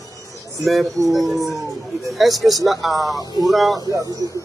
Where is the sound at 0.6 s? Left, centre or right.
Centre.